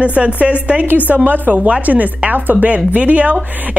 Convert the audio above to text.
Sunsets, thank you so much for watching this alphabet video.